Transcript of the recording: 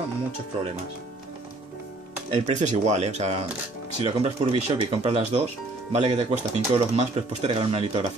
Muchos problemas. El precio es igual, ¿eh? O sea, si lo compras por Bishop y compras las dos, vale que te cuesta 5 euros más, pero después te regalan una litografía.